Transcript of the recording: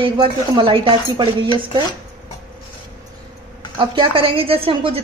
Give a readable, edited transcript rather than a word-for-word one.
एक बार, क्योंकि मलाई टाइप की पड़ गई है इस पर। अब क्या करेंगे, जैसे हमको।